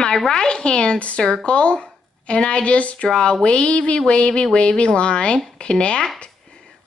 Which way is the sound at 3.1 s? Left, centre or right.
Centre.